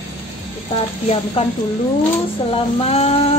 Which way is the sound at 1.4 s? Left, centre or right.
Left.